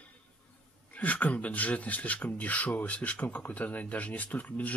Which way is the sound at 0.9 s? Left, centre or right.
Left.